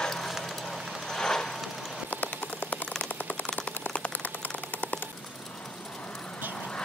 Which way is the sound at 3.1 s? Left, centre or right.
Left.